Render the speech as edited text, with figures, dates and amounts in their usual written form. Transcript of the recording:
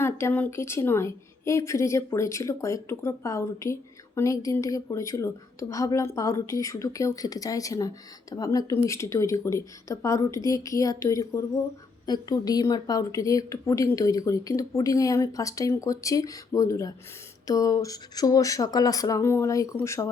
তেমন কিছু নয়, এই ফ্রিজে পড়েছিল কয়েক টুকরো পাউরুটি, অনেক দিন থেকে পড়েছিল। তো ভাবলাম পাউরুটি শুধু কেউ খেতে চাইছে না, তো ভাবলাম একটু মিষ্টি তৈরি করি। তো পাউরুটি দিয়ে কী আর তৈরি করব, একটু ডিম আর পাউরুটি দিয়ে একটু পুডিং তৈরি করি। কিন্তু পুডিংয়ে আমি ফার্স্ট টাইম করছি বন্ধুরা। তো শুভ সকাল, আসসালামু আলাইকুম সবাই।